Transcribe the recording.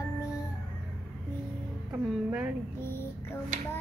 Kembali. Kembali.